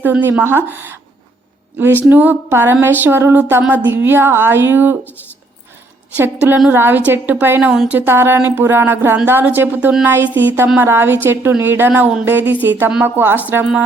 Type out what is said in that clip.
మహా విష్ణువు పరమేశ్వరులు తమ దివ్య ఆయు శక్తులను రావి చెట్టు పైన ఉంచుతారని పురాణ గ్రంథాలు చెబుతున్నాయి. సీతమ్మ రావి చెట్టు నీడన ఉండేది. సీతమ్మకు ఆశ్రమ.